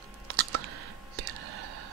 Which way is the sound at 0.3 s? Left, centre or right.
Right.